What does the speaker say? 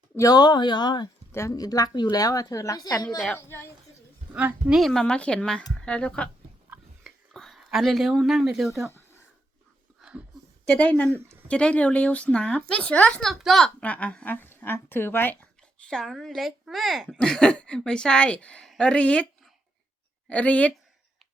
โยโยจะรักอยู่แล้วอะเธอรักฉันอยู่แล้ว มานี่มาเขียนมาแล้วก็เอาเร็วๆนั่งเร็วๆเร็วจะได้นั้นจะได้เร็วๆ snabbt. Vi kör snabbt då! อ่ะอ่ะอ่ะอ่ะถือไว้ ฉันเล็กแม่ ไม่ใช่ รีดรีด.